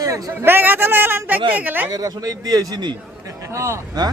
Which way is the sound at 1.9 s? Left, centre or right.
Right.